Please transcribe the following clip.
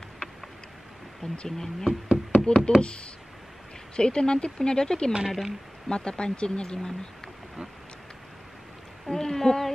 Pancingannya putus. So itu nanti punya Jojo gimana dong? Mata pancingnya gimana? Hook.